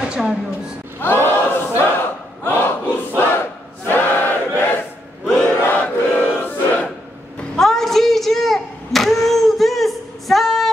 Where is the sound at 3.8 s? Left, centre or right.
Left.